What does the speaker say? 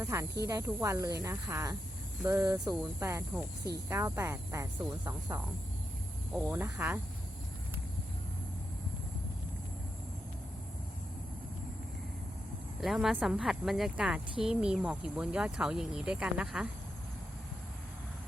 ถานที่ได้ทุกวันเลยนะคะ เบอร์ 0864988022 โอนะคะ แล้วมาสัมผัสบรรยากาศที่มีหมอกอยู่บนยอดเขาอย่างนี้ด้วยกันนะคะ